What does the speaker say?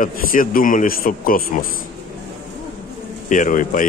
Все думали, что космос первый поедет.